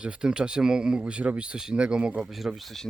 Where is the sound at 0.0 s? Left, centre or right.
Centre.